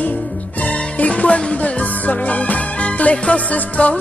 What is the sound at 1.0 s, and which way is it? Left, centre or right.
Music, left.